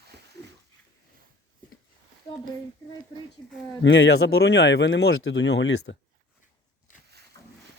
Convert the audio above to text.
Добре, відкривай причіп. Ні, я забороняю, ви не можете до нього лізти.